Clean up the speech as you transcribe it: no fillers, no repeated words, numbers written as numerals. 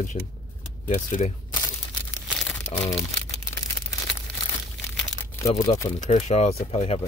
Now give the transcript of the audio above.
Yesterday. Doubled up on the Kershaws. I probably have